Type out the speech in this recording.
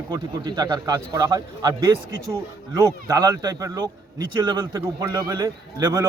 কোটি কোটি টাকার কাজ করা হয়। আর বেশ কিছু লোক, দালাল টাইপের লোক, নিচে লেভেল থেকে উপর লেভেলে লেভেল।